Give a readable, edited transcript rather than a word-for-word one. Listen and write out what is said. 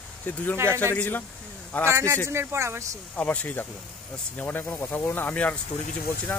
সে দুজনকে একসাথে গেছিলাম। আর আজকে পর আবার সেই দেখলো। সিনেমাটা কোনো কথা বলবো না আমি, আর স্টোরি কিছু বলছি না।